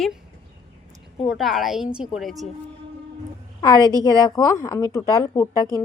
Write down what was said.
পুরোটা 2.5 ইঞ্চি করেছি। আর এদিকে দেখো আমি টোটাল পুরটা কিন্তু।